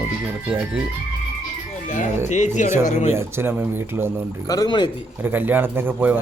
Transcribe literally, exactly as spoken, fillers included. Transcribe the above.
ഒതുക്കി വൃത്തിയാക്കി. പിന്നെ അത് തിരിച്ചു അച്ഛനും അമ്മയും വീട്ടിൽ വന്നുകൊണ്ടിരിക്കും. കറുകുമണി എത്തി. ഒരു കല്യാണത്തിനൊക്കെ പോയി.